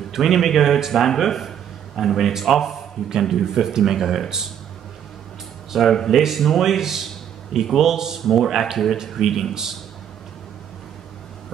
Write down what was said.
20 megahertz bandwidth, and when it's off, you can do 50 megahertz. So less noise equals more accurate readings.